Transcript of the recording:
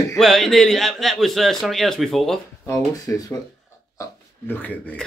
Well, it nearly that was something else we thought of. Oh, what's this? What? Look at this.